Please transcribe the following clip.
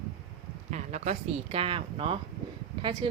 แล้วก็49เนาะ ถ้าชื่น